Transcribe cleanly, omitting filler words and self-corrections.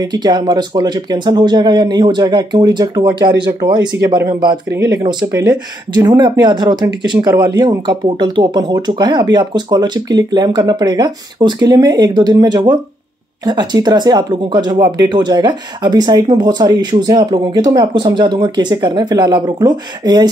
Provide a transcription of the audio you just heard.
कि क्या हमारा स्कॉलरशिप कैंसिल हो जाएगा या नहीं हो जाएगा, क्यों रिजेक्ट हुआ, क्या रिजेक्ट हुआ, इसी के बारे में हम बात करेंगे। लेकिन उससे पहले जिन्होंने अपनी आधार ऑथेंटिकेशन करवा लिया उनका पोर्टल तो ओपन हो चुका है। अभी आपको स्कॉलरशिप के लिए क्लेम करना पड़ेगा। उसके लिए मैं 1-2 दिन में जो वो अच्छी तरह से आप लोगों का जो वो अपडेट हो जाएगा। अभी साइट में बहुत सारे इश्यूज हैं आप लोगों के, तो मैं आपको समझा दूंगा कैसे करना है। फिलहाल आप रुक लो।